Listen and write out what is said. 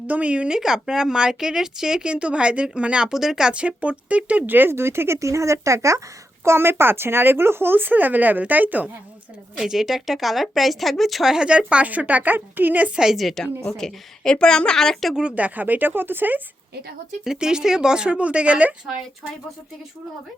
একদম ইউনিক। আপনারা মার্কেটের চেয়ে কিন্তু ভাইদের মানে আপুদের কাছে প্রত্যেকটা ড্রেস 2 থেকে 3 হাজার টাকা কমে পাচ্ছেন। আর এগুলো হোলসেল অ্যাভেলেবেল, তাই তো? হ্যাঁ, হোলসেল। এই যে এটা একটা কালার, প্রাইস থাকবে 6500 টাকা, টিনের সাইজ এটা। ওকে, এরপর আমরা আরেকটা গ্রুপ দেখাবো। এটা কত সাইজ? এটা হচ্ছে মানে 30 থেকে বছর বলতে গেলে? 6 বছর থেকে শুরু হবে।